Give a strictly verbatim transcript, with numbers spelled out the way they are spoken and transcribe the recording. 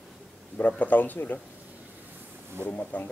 Berapa tahun sudah berumah tangga?